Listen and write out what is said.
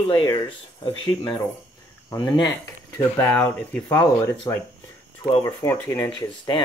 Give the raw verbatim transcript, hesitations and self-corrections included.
Layers of sheet metal on the neck to about, if you follow it, it's like twelve or fourteen inches down.